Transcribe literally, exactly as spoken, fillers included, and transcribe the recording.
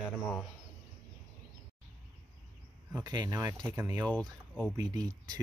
Got them all. Okay, now I've taken the old O B D two.